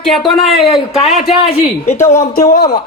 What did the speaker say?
કહેતો ના, એ કાયા થયા હશી. એ તો ઓમથી ઓમ.